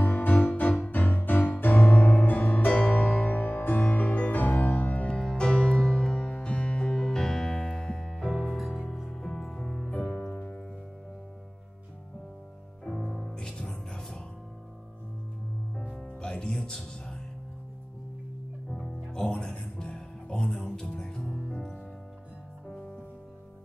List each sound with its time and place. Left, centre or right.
0.0 s music: left
5.0 s music: centre
9.8 s music: left
12.8 s music: centre
16.2 s music: centre
18.7 s music: centre
21.2 s music: centre